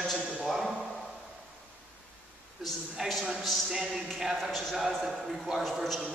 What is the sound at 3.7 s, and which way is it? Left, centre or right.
A man's voice, centre.